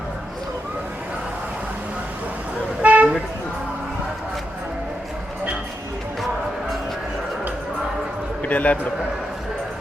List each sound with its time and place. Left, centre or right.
2.8 s vehicle: right
8.4 s a man's voice: left